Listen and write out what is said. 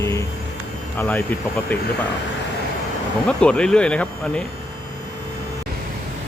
อะไรผิดปกติหรือเปล่า ผมก็ตรวจเรื่อยๆนะครับ อันนี้